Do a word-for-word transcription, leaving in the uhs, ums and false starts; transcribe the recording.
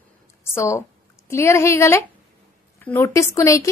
Show clear ହେଇଗଲେ ନୋଟିସକୁ ନେଇକି।